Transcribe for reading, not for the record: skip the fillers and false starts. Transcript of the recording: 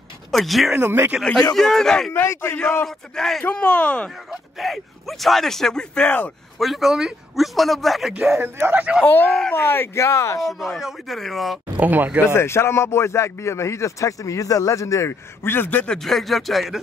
A year in the making. A year in the making, bro. Today. Come on. A year ago today. We tried this shit. We failed. Well, you feel me? We spun it back again. Yo, that shit was Oh my gosh, bro. Oh my God, we did it, bro. Oh my God. Listen, shout out my boy Zach Bia, man. He just texted me. He's a legendary. We just did the Drake drip check.